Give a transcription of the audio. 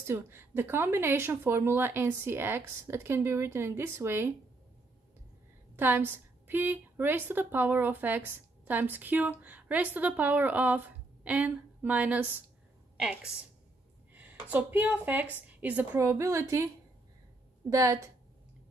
To the combination formula NCX that can be written in this way, times p raised to the power of x times q raised to the power of n minus x. So p of x is the probability that